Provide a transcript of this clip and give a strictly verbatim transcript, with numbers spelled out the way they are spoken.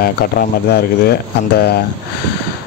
கட்டுற மாதிரி தான் இருக்குது. அந்த.